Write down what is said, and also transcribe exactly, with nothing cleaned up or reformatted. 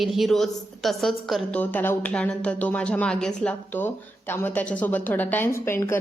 ही रोज तसंच करतो, त्याला उठल्यानंतर तो माझ्या मागेच लागतो, त्यामुळे त्याच्यासोबत थोडा टाइम स्पेंड.